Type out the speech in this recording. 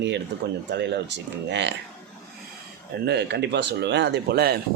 எடுத்து கொஞ்சம் தலையில் வச்சுக்கோங்க என்று கண்டிப்பாக சொல்லுவேன். அதே போல்.